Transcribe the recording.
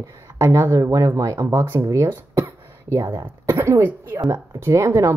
Another one of my unboxing videos. Yeah, that. Anyways, today I'm gonna